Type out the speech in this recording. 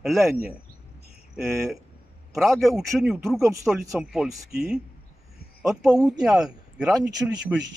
Lenie. Pragę uczynił drugą stolicą Polski. Od południa graniczyliśmy z